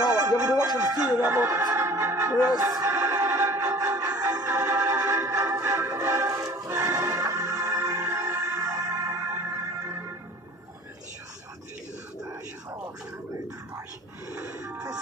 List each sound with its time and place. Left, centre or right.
0.4 s music: right
1.6 s organ: right
2.6 s music: right
6.3 s music: right
14.6 s radio: right